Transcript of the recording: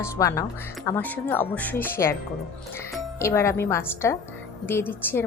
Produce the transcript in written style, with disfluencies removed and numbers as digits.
বানাও আমার সঙ্গে অবশ্যই শেয়ার করো। এবার আমি মাছটা দিয়ে দিচ্ছি এর।